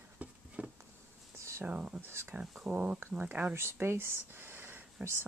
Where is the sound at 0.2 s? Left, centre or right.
Right.